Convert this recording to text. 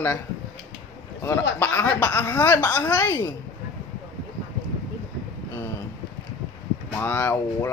ណាបាក់ហើយបាក់ហើយបាក់ហើយម៉ែអូ។